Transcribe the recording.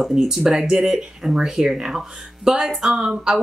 The need to, but I did it and we're here now. But I